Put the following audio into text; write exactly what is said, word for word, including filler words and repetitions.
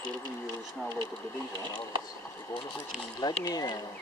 Ik weet ook niet hoe snel dat op dit ding gaat. Ik hoor nog niet. Het lijkt meer.